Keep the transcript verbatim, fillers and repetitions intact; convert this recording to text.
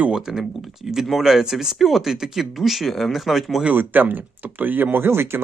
Не будуть. І відмовляються відспівувати, і такі душі, в них навіть могили темні. Тобто є могили, які